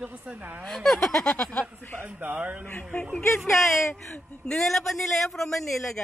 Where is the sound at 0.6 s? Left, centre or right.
Centre.